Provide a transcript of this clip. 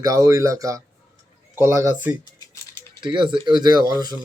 গাঁও এলাকা, কলাগাছি, ঠিক আছে, ওই জায়গায় ভাষা।